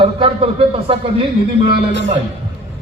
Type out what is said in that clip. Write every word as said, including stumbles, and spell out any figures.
सरकारतर्फे तसा कधीही निधी मिळालेला नाही.